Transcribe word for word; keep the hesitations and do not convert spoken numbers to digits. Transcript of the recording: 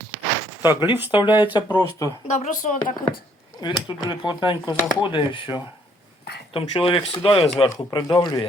Так, ліфт вставляється просто. Да, просто вот так вот. Він тут плотненько заходить, і все. Там чоловік сідає зверху, придавлює.